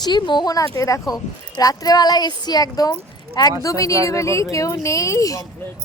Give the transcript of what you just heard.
মোহনাতে দেখো, রাত্রেবেলায় এসছি, একদমই নিরিবিলি, কেউ নেই।